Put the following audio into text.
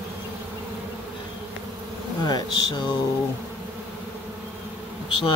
Alright, so looks